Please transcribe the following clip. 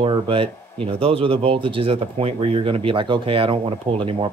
But you know, those are the voltages at the point where you're going to be like, okay, I don't want to pull any more.